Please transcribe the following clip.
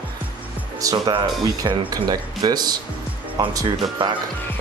so that we can connect this onto the back.